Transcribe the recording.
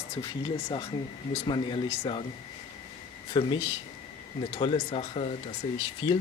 Zu viele Sachen, muss man ehrlich sagen. Für mich eine tolle Sache, dass ich viel